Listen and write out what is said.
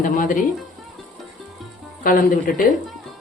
இந்த மாதிரி கலந்து விட்டுட்டு.